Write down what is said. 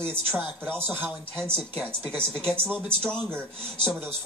Its track, but also how intense it gets, because if it gets a little bit stronger, some of those